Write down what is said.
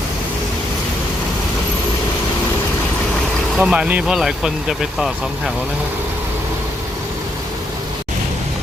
ก็มานี่เพราะหลายคนจะไปต่อสองแถวนะครับ